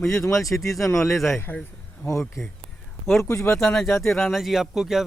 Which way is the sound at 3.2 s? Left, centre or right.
Left.